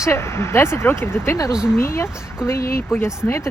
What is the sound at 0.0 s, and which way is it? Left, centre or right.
Speech, left.